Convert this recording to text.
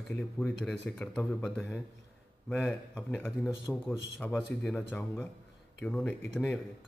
के लिए पूरी तरह से कर्तव्यबद्ध हैं। मैं अपने अधीनस्थों को शाबाशी देना चाहूँगा कि उन्होंने इतने।